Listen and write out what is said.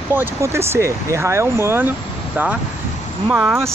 Pode acontecer, errar é humano, tá? Mas